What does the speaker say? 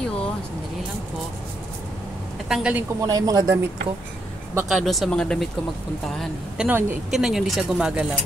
Sandali lang po. Tanggalin ko muna yung mga damit ko. Baka doon sa mga damit ko magpuntahan. Tingnan nyo, hindi siya gumagalaw.